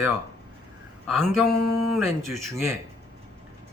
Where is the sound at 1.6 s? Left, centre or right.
Right.